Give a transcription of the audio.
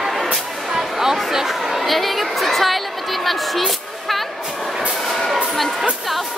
Auch sehr schön. Ja, hier gibt es so Teile, mit denen man schießen kann. Man drückt da auf